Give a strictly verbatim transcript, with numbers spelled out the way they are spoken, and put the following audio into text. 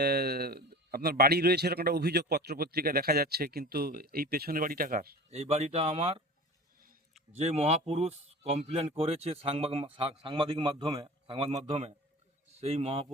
আপনার বাড়ি রয়েছে এরকম একটা অভিযোগ পত্রপত্রিকায় দেখা যাচ্ছে, কিন্তু এই পেছনের বাড়িটা কার? এই বাড়িটা আমার। যে মহাপুরুষ কমপ্লেন করেছে সাংবাদিক সাংবাদিক মাধ্যমে, সংবাদ মাধ্যমে, সেই মহাপুরুষ।